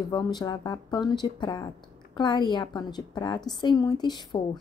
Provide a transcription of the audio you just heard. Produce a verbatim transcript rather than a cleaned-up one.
Vamos lavar pano de prato, clarear pano de prato sem muito esforço.